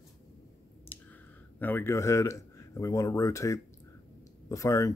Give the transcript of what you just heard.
Now we go ahead and we want to rotate the firing